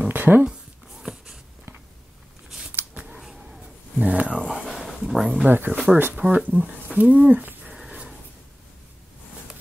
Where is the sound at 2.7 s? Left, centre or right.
Right.